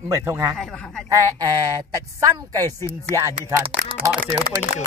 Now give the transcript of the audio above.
毋會痛哈？得三个神蹟啊，你看，拍手分主